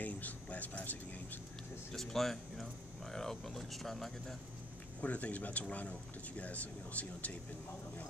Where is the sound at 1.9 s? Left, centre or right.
Centre.